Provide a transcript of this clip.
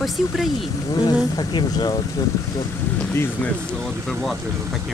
По всій Україні. Ну, таким же от бізнес відбивати за таким.